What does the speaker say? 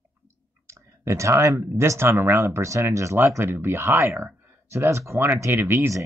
This time around, the percentage is likely to be higher. So that's quantitative easing.